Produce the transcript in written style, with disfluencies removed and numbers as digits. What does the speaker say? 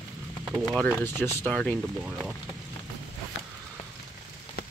The water is just starting to boil.